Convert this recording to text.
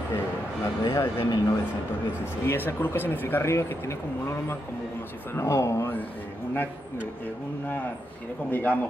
La reja es de 1917. ¿Y esa cruz que significa arriba, que tiene como una norma, como si fuera? No, es una, Tiene como digamos,